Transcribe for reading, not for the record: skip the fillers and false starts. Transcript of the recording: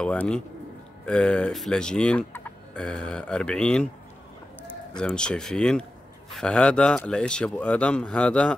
ثواني. فلاجين 40 زي ما أنتم شايفين. فهذا لإيش يا أبو آدم؟ هذا.